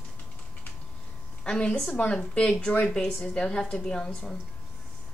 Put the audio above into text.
I mean, this is one of the big droid bases. They would have to be on this one.